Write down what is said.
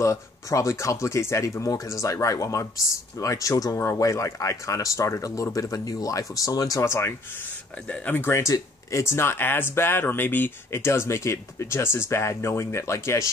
probably complicates that even more, because it's like, right, while my children were away, like, I kind of started a little bit of a new life with someone. So it's like, I mean, granted, it's not as bad, or maybe it does make it just as bad knowing that, like, yeah,